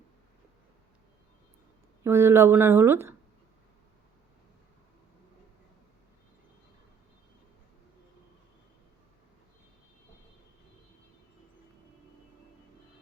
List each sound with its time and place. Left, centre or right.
2.0 s speech: centre